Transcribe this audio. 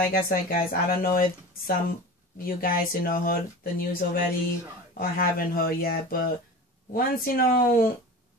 Like I said, guys, I don't know if some you guys, you know, heard the news already or haven't heard yet, but once, you know,